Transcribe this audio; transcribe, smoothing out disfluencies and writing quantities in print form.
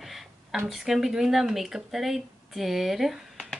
I'm just gonna be doing the makeup that I did.